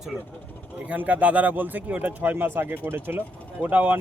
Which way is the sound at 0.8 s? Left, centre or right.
Right.